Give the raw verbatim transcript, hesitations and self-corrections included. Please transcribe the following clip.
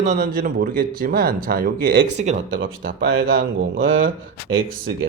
넣었는지는 모르겠지만, 자, 여기 엑스개 넣었다고 합시다. 빨간 공을 엑스개.